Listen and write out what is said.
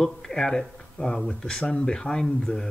Look at it with the sun behind the